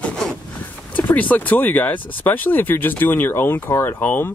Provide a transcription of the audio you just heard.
It's a pretty slick tool, you guys, especially if you're just doing your own car at home.